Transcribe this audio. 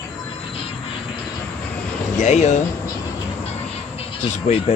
Yeah. Just way better.